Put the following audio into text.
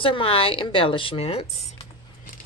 Those are my embellishments.